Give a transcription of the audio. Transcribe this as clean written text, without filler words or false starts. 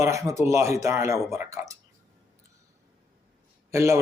വറഹ്മത്തുള്ളാഹി തആല വബറകാതുഹു. എല്ലാവർക്കും.